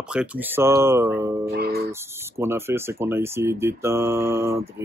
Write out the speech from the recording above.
Après tout ça, ce qu'on a fait, c'est qu'on a essayé d'éteindre.